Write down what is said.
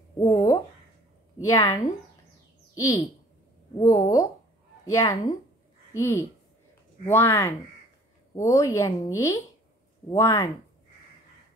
O N E, O N E, one. O N E, one.